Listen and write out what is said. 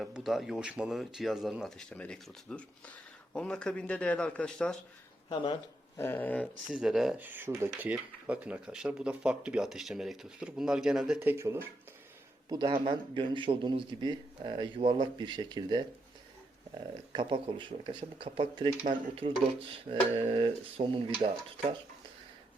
Bu da yoğuşmalı cihazların ateşleme elektrotudur. Onun akabinde değerli arkadaşlar hemen sizlere şuradaki bakın arkadaşlar, bu da farklı bir ateşleme elektrotudur. Bunlar genelde tek olur. Bu da hemen görmüş olduğunuz gibi yuvarlak bir şekilde kapak oluşur arkadaşlar. Bu kapak direktmen oturur, 4 somun vida tutar.